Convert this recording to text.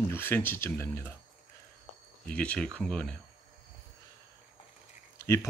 16cm쯤 됩니다. 이게 제일 큰 거네요. 이